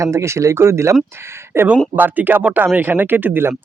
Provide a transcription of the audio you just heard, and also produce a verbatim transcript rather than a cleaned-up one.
এখান থেকে সেলাই করে দিলাম এবং বাড়তি কাপড়টা আমি এখানে কেটে দিলাম।